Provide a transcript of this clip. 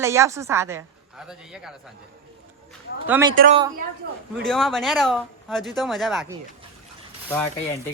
લઈ આવશું સાથે. હા, તો જઈએ કાલે સાંજે. તો મિત્રો, વિડીયોમાં બન્યા રહો, હજુ તો મજા બાકી છે. તો આ કઈ એન્ટ્રી.